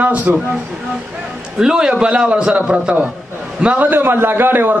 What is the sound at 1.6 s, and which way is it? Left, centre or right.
A man's voice, centre.